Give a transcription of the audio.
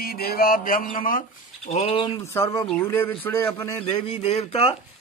देवाभ्यम नमः। ओम सर्व भूले बिछुड़े अपने देवी देवता।